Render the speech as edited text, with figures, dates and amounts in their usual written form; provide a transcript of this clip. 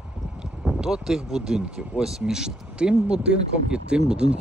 До тих будинків. Ось між тим будинком і тим будинком.